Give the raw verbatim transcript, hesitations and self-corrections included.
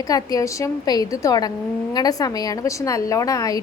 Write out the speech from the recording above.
അത്യാവശ്യം പെയ്ത് തുടങ്ങണ സമയമാണ്, പക്ഷെ നല്ലോണം ആയി.